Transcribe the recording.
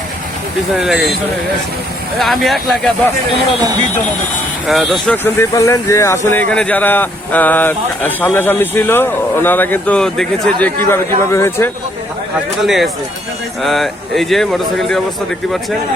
পিছনে লেগে গেছে। আমি 1 লাখ 10, 15 জন, 20 জন দেখছি। দর্শক শুনতেই পারলেন যে আসলে এখানে যারা সামনাসামনি ছিল ওনারা কিন্তু দেখেছে যে কিভাবে কিভাবে হয়েছে, হাসপাতাল নিয়ে গেছে। এই যে মোটরসাইকেলটির অবস্থা দেখতে পাচ্ছেন।